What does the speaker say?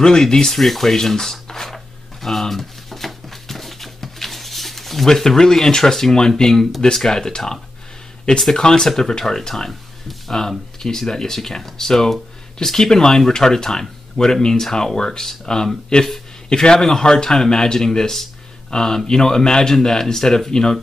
Really, these three equations, with the really interesting one being this guy at the top. It's the concept of retarded time. Can you see that? Yes, you can. So just keep in mind retarded time, what it means, how it works. If you're having a hard time imagining this, imagine that instead of,